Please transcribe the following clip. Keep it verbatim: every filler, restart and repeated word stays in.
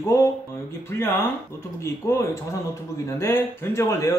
어, 여기 불량 노트북이 있고 여기 정상 노트북이 있는데 견적을 내어.